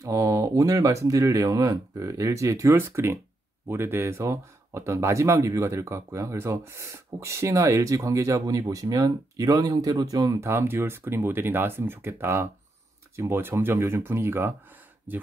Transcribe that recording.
오늘 말씀드릴 내용은 그 LG의 듀얼 스크린 몰에 대해서 어떤 마지막 리뷰가 될 것 같고요. 그래서 혹시나 LG 관계자분이 보시면 이런 형태로 좀 다음 듀얼 스크린 모델이 나왔으면 좋겠다. 지금 뭐 점점 요즘 분위기가 이제